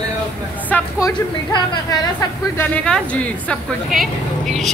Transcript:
सब कुछ मीठा वगैरह सब कुछ डलेगा जी, सब कुछ।